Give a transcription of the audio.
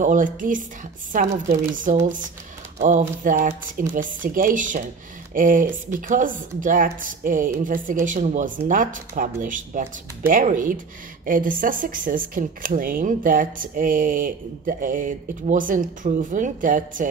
Or at least some of the results of that investigation. Because that investigation was not published but buried, the Sussexes can claim that it wasn't proven that